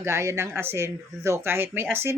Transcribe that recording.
Gaya ng asin. Though kahit may asin.